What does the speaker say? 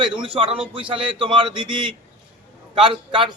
1998 সালে তোমার দিদি কার কার?